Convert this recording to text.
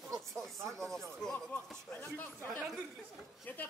Пацан сильно настроен. Айландыр. Кетет.